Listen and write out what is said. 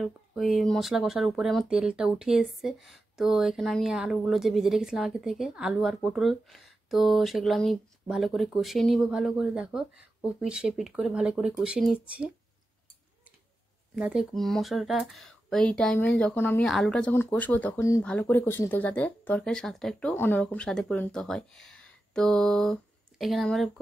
ওই মশলা কষার উপরে আমার তেলটা উঠে এসছে। তো এখানে আমি আলুগুলো যে ভেজে রেখেছিলাম আগে থেকে, আলু আর পটল, তো সেগুলো আমি ভালো করে কষিয়ে নিব। ভালো করে দেখো, ও পিঠ সে পিঠ করে ভালো করে কষিয়ে নিচ্ছি, যাতে মশলাটা ওই টাইমে যখন আমি আলুটা যখন কষবো তখন ভালো করে কষে নিতে হবে, যাতে তরকারির স্বাদটা একটু অন্যরকম স্বাদে পরিণত হয়। তো এখানে আমার।